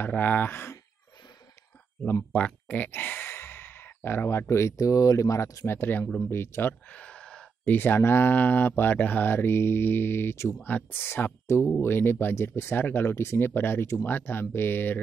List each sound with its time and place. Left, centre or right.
0.0 s speech: left
2.3 s speech: left
5.7 s speech: left
6.0 s speech: centre
6.3 s speech: left
6.9 s a sound: centre
7.6 s speech: left